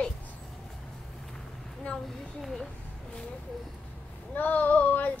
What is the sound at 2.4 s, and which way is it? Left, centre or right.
Speech, centre.